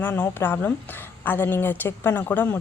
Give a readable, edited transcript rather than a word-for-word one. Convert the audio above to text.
No problem, அதை நீங்கள் check பண்ணக்கூட.